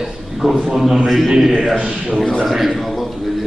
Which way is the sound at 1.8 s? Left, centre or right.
Right.